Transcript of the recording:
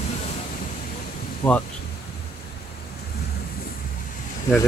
But there